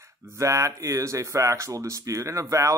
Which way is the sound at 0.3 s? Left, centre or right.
Right.